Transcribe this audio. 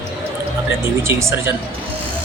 आपल्या देवीचे विसर्जन.